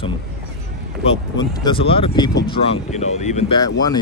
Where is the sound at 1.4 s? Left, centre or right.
Centre.